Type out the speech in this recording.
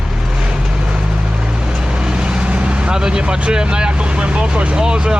Nawet nie patrzyłem, na jaką głębokość orze,